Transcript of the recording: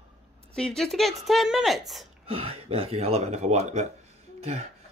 So you've just to get to 10 minutes. Well, I can be 11 if I want, but.